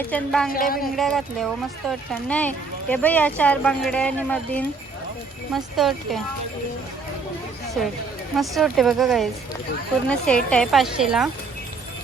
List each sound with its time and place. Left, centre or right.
0.1 s speech: centre
0.5 s speech: left
0.9 s speech: centre
8.4 s speech: centre